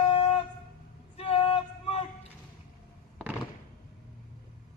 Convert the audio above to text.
Step march.